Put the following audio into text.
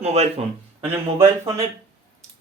Mobile phone, মানে mobile ফোনের।